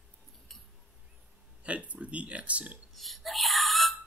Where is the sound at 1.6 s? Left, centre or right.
Right.